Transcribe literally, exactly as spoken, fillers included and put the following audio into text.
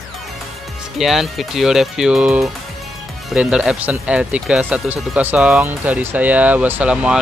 Sekian video review printer Epson L tiga satu satu nol dari saya. Wassalamualaikum.